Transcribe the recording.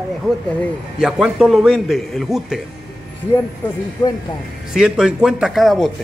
De jute, sí. ¿Y a cuánto lo vende el jute? 150. 150 cada bote.